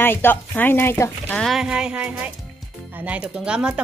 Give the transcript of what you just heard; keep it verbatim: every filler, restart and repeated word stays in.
ナイト。はい、ナイト。はいはいはいはい。あ、ナイトくん頑張った。